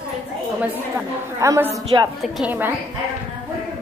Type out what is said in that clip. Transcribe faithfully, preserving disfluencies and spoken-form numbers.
Almost, I almost dropped the camera.